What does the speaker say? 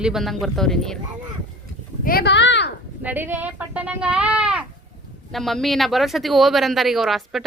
ಇಲ್ಲಿ ಬಂದಂಗೆ ಬರ್ತಾವ್ರಿ ನೀರು. ಏ ಬಾ. ನಡೀರೇ ಪಟ್ಟನಂಗ. ನಮ್ಮ ಮಮ್ಮಿ ನಾ ಬರೋ ಸತಿಗೆ ಹೋಗಿ ಬರಂದಾರ ಈಗ ಅವ್ರ ಹಾಸ್ಪಿಟಲ್.